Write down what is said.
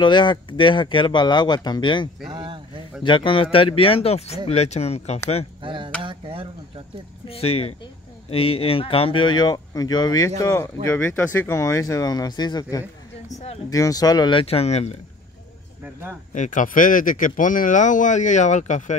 Lo deja que herva el agua también. Sí. Ah, sí. Ya cuando está hirviendo, le echan el café. Para dejar que hierva un ratito. Sí. Y en cambio yo he visto así como dice don Narciso, que de un solo le echan ¿Verdad? El café, desde que ponen el agua, ya va el café.